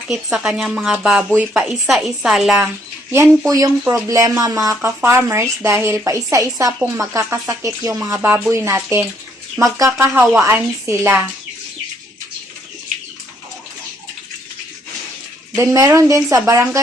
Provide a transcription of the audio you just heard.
Sa kanyang mga baboy, paisa-isa lang. Yan po yung problema, mga ka-farmers, dahil paisa-isa pong magkakasakit yung mga baboy natin. Magkakahawaan sila. Then meron din sa barangay.